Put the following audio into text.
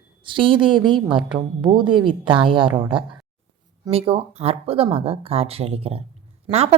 ஸ்ரீதேவி மற்றும் பூதேவி தாயாரோட மிகவும் அற்புதமாக காட்சியளிக்கிறார்.